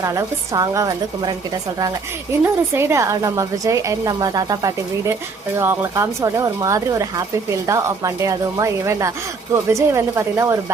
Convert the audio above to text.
அளவுக்கு ஸ்ட்ராங்காக வந்து குமரன் கிட்ட சொல்கிறாங்க. இன்னொரு சைடு நம்ம விஜய் அண்ட் நம்ம தாத்தா பாட்டி வீடு, அது அவங்கள காமிச்ச உடனே ஒரு மாதிரி ஒரு ஹாப்பி ஃபீல் தான் மண்டே அதுவுமா. ஈவன் விஜய் வந்து பார்த்தீங்கன்னா ஒரு